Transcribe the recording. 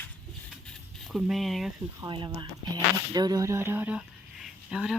คุณแม่ก็คือคอยระวังดูดูดูดูดูดูดู